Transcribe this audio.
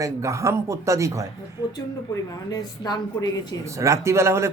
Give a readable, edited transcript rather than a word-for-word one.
ঘাম অত্যাধিক হয়, প্রচন্ড পরিমাণ, মানে স্নান করে গেছি এরকম। রাত্রিবেলা হলে।